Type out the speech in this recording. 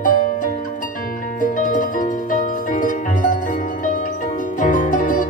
(no speech)